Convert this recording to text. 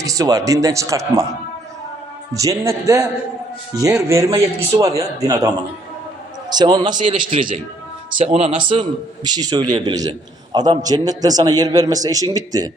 Yetkisi var, dinden çıkartma. Cennette yer verme yetkisi var ya din adamının. Sen onu nasıl eleştireceksin? Sen ona nasıl bir şey söyleyebileceksin? Adam cennetten sana yer vermezse işin bitti.